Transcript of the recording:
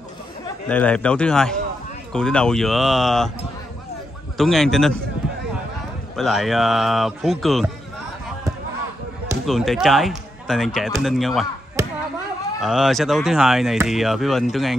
Đây là hiệp đấu thứ hai, cuộc đối đầu giữa Tuấn An Tây Ninh với lại Phú Cường. Phú Cường tay trái, tài năng trẻ Tây Ninh nha các bạn. Ở set đấu thứ hai này thì phía bên Tuấn An.